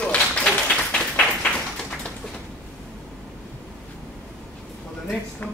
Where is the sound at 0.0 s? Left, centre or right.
Centre.